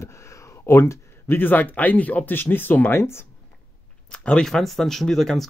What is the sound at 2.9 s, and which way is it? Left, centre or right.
Speech, left.